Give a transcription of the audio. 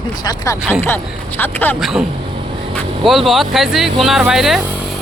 সাত খান, সাত খান, সাত খান। গোল বহুত খাইছি গুনার বাইরে।